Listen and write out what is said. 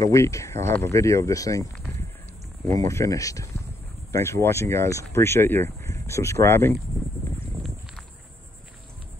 A week, I'll have a video of this thing when we're finished. Thanks for watching, guys. Appreciate your subscribing.